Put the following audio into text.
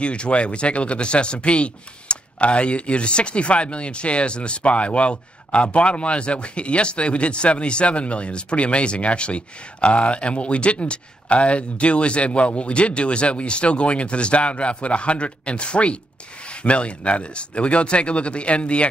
Huge way. We take a look at this S&P. You did 65 million shares in the SPY. Well, bottom line is that yesterday we did 77 million. It's pretty amazing, actually. And what we didn't do is, well, what we did do is that we're still going into this downdraft with 103 million, that is. Then we go take a look at the NDX.